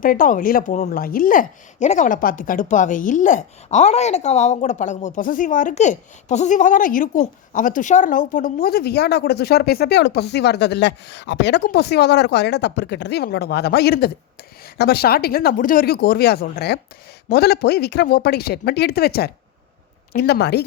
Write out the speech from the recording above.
அவள் வெளியில் போகணும்லாம் இல்லை, எனக்கு அவளை பார்த்து கடுப்பாகவே இல்லை. ஆனால் எனக்கு அவன் கூட பழகும்போது பொசசிவாக இருக்குது, பொசசிவாக தானே இருக்கும். அவள் துஷார் லவ் பண்ணும்போது வியானா கூட துஷார் பேசுகிறப்ப அவளுக்கு பொசசிவாக இருந்ததில்லை, அப்போ எனக்கும் பொசசிவாக தானே இருக்கும், அது என்ன தப்பு இருக்குன்றது இவங்களோட வாதமாக இருந்தது. நம்ம ஸ்டார்டிங்கில் நான் முடிஞ்ச வரைக்கும் கோர்வையாக சொல்கிறேன். முதல்ல போய் விக்ரம் ஓப்பனிங் ஸ்டேட்மெண்ட் எடுத்து வச்சார். இந்த மாதிரி.